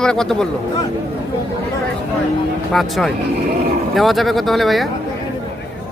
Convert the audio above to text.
আমরা কত বললো? 5-6। দেওয়া যাবে কত হলে ভাইয়া?